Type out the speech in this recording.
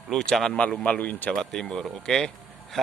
Lu jangan malu-maluin Jawa Timur, oke?